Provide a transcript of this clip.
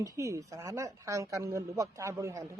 ที่สถานะทางการเงินหรือว่าการบริหาร